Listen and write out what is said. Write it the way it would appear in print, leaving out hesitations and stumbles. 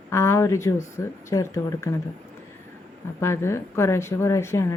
ആ ഒരു ജ്യൂസ് ചേർത്ത് കൊടുക്കണത്. അപ്പോൾ അത് കുറേശ്ശെ കുറേശ്ശെയാണ്.